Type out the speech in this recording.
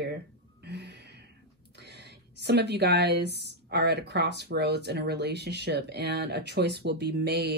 Some of you guys are at a crossroads in a relationship and a choice will be made.